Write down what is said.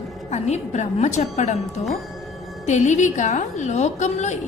అని బ్రహ్మ చెప్పడంతో తెలివిగా లోకంలో